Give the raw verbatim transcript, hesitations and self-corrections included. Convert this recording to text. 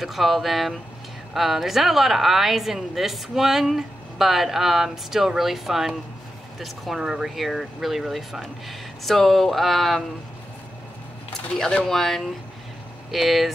To call them. Uh, there's not a lot of eyes in this one, but um, still really fun. This corner over here, really, really fun. So um, the other one is